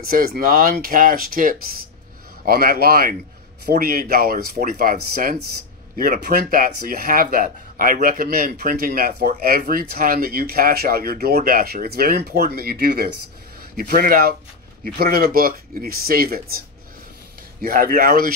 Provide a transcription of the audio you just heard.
It says non-cash tips on that line, $48.45. You're going to print that so you have that. I recommend printing that for every time that you cash out your DoorDasher. It's very important that you do this. You print it out, you put it in a book, and you save it. You have your hourly